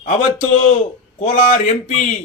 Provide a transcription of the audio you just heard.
ಅವತ್ತು ಕೋಲಾರ MP.